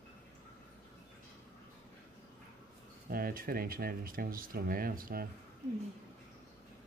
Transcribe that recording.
É diferente, né? A gente tem os instrumentos, né?